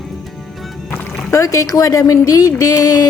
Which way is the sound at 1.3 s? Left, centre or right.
Left.